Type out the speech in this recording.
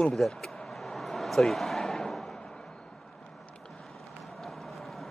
بذلك. طيب.